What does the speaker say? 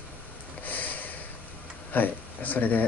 はい、それで。